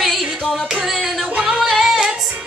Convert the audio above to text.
Gonna put it in the wallet.